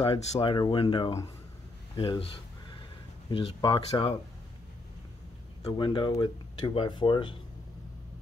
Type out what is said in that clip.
Side slider window is you just box out the window with 2x4s.